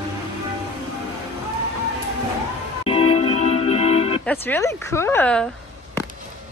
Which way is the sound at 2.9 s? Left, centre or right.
Centre.